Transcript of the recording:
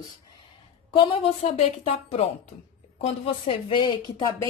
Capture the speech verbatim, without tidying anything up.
Como eu vou saber que tá pronto? Quando você vê que tá bem